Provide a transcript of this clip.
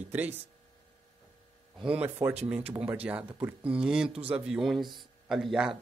Roma é fortemente bombardeada por 500 aviões aliados.